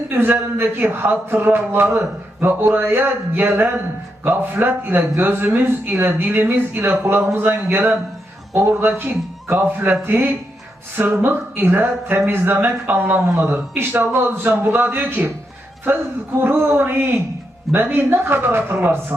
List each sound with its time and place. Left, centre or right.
0.1 s speech: right
8.5 s speech: right
16.4 s speech: right